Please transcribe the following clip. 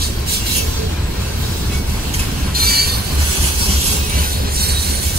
(no speech)